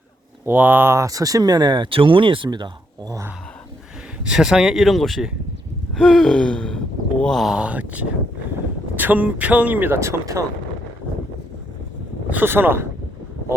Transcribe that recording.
와, 서신면에 정원이 있습니다. 와, 세상에 이런 곳이. 와, 천평입니다. 천평. 수선화.